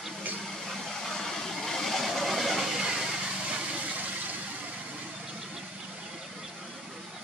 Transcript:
(no speech)